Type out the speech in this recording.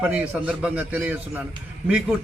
పని సందర్భంగా తెలియజేస్తున్నాను. మీకు.